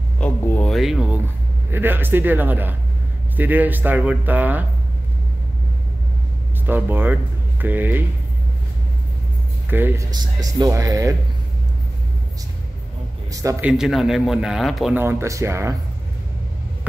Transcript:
Ogoy, mabog. Steady lang ada. Steady, starboard ta. Starboard. Okay. Okay, slow ahead. Okay. Stop engine anay muna. Paunahon ta siya.